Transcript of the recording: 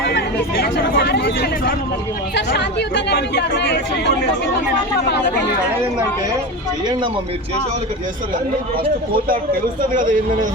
Sir, శాంతియుతంగా మేము ధర్నా చేస్తున్నాం. నేను అనేది ఏంటంటే, చెయ్యండి అమ్మా, మీరు చేసే వాళ్ళు ఇక్కడ చేస్తారు కానీ ఫస్ట్ పోతే అటు తెలుస్తుంది కదా ఏందనేది.